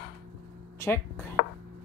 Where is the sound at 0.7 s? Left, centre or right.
Centre.